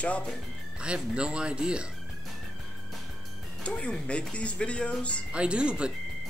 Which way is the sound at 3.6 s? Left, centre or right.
Centre.